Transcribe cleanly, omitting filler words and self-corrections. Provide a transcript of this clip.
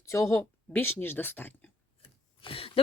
Цього більш ніж достатньо.